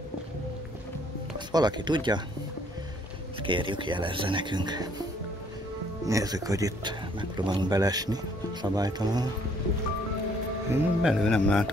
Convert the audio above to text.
Ezt valaki tudja, ezt kérjük, jelezze nekünk. Nézzük, hogy itt megpróbálunk belesni szabálytalanul. Én belül nem látom.